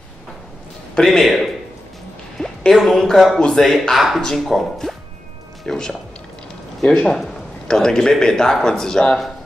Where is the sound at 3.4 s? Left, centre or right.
Centre.